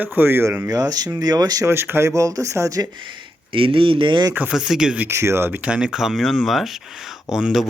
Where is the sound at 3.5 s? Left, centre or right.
Right.